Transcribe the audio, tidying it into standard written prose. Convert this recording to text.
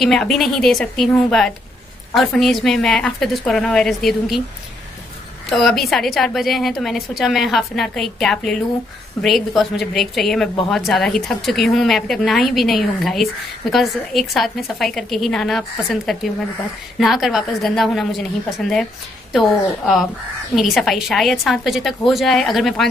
कि मैं अभी नहीं दे सकती हूँ, बट ऑर्फनेज में मैं after this corona virus दे दूँगी। तो अभी 4:30 बजे हैं, तो मैंने सोचा मैं half an hour का एक गैप ले लूँ, ब्रेक, because मुझे ब्रेक चाहिए। मैं बहुत ज़्यादा ही थक चुकी हूँ। मैं अभी तक नहाई भी नहीं हूँ गाइस, because एक साथ में सफाई करके ही नहाना पसंद करती हूँ मैं, because नहा कर वापस गंदा होना मुझे नहीं पसंद है। तो मेरी सफाई शायद 7 बजे तक हो जाए। अगर मैं 5